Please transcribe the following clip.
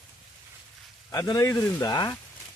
15ರಿಂದ.